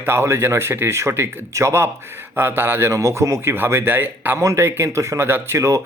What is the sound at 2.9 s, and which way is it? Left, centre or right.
Speech, right.